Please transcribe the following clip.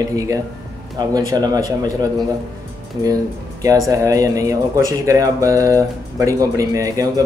ठीक है। आपको इंशाल्लाह मैं अच्छा मशवरा दूंगा क्या ऐसा है या नहीं है। और कोशिश करें आप बड़ी कंपनी में आए, क्योंकि।